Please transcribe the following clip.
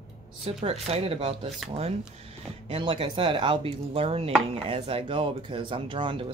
Super excited about this one. And like I said, I'll be learning as I go because I'm drawn to a